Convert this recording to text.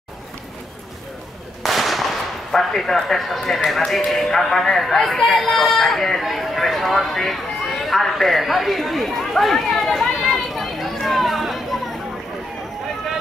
Partita la terza serie, Radici, Campanella, Richetto, Caglielli, Tresoldi, Alberti.